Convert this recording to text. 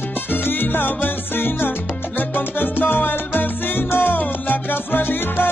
Y la vecina le contestó al vecino, la cazuelita.